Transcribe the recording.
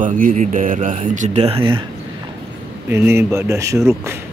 Pagi di daerah Jeddah ya. Ini Ba'da Syuruk.